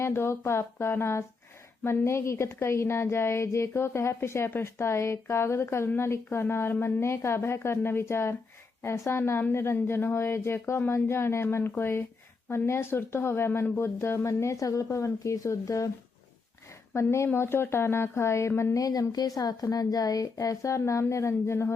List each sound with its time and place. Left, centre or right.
0.0 s a woman's voice: left
16.9 s a woman's voice: left
18.8 s a woman's voice: left